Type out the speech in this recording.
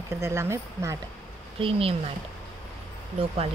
இருக்கிறது எல்லாமே matte, premium matte, low quality.